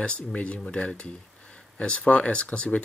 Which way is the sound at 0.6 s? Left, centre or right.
Centre.